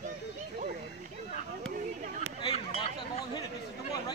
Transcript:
Aiden, watch that ball and hit it. This is the one right.